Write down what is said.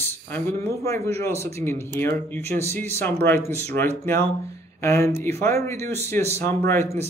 I'm going to move my visual setting in here. You can see some brightness right now, and if I reduce the sun brightness